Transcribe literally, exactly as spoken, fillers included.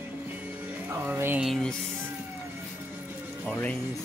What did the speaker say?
Orange. Orange.